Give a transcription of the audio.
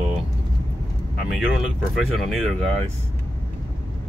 I mean, you don't look professional neither, guys.